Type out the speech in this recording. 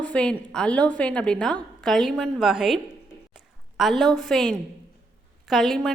அல்லோஃபேன் அப்படின்னா களிமண் வகை. அல்லோஃபேன் களிமண்.